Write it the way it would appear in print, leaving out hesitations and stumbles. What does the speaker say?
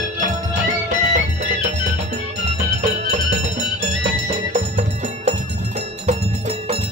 (no speech)